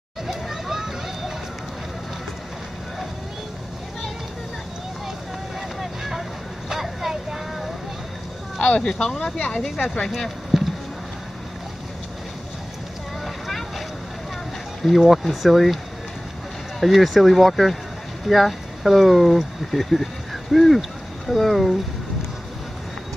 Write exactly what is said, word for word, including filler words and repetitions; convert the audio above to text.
Oh, if you're tall enough? Yeah, I think that's right here. Are you walking silly? Are you a silly walker? Yeah. Hello. Woo. Hello.